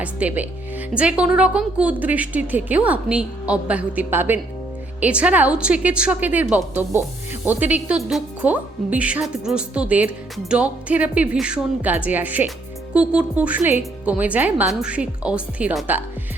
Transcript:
দেবে। যে কোনো রকম কুদৃষ্টি থেকেও আপনি অব্যাহতি পাবেন। এছাড়াও চিকিৎসকেদের বক্তব্য, অতিরিক্ত দুঃখ বিষাদগ্রস্তদের ডগ থেরাপি ভীষণ কাজে আসে। কুকুর পুষলে কমে যায় মানসিক অস্থিরতা।